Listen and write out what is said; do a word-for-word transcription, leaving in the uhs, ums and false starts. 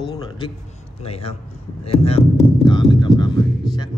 Là rít này không, em thấy không? Đó, mic rầm rầm này, sát.